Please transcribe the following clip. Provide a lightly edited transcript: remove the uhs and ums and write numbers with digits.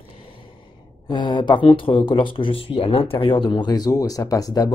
Par contre, lorsque je suis à l'intérieur de mon réseau, ça passe d'abord.